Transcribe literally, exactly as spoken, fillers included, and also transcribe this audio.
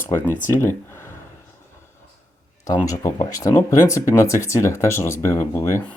Складні цілі. Там вже побачите. Ну, в принципі, на цих цілях теж розбиви були.